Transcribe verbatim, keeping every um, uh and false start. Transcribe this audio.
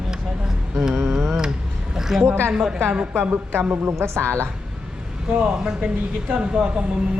ใช้ได้ อืม แต่เพียง พวกการ เรา การการการบำรุงรักษาล่ะ ก็มันเป็นดิจิตอลก็ต้องบำรุง